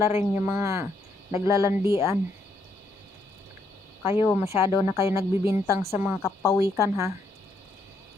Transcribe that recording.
Rin yung mga naglalandian. Kayo, masyado na kayo nagbibintang sa mga kapawikan, ha.